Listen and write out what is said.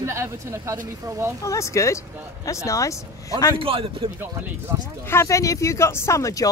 In the Everton Academy for a while. Oh, that's good. That's nice. I know the guy that got released. Have any of you got summer jobs?